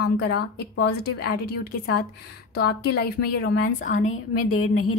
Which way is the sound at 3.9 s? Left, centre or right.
Left.